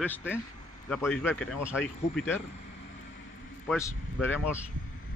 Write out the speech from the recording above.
Este, ya podéis ver que tenemos ahí Júpiter, pues veremos.